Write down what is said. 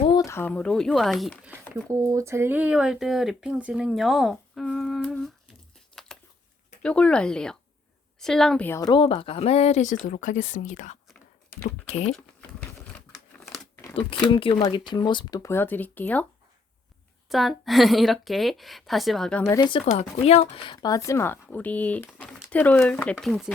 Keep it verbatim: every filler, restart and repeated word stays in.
다음으로 요 아이, 요거 젤리월드 wrapping지는요. 음, 요걸로 할래요. 신랑 베어로 마감을 해주도록 하겠습니다. 이렇게 또 귀염귀염하게 뒷모습도 보여드릴게요. 짠! 이렇게 다시 마감을 해주고 왔고요. 마지막 우리 트롤 wrapping지.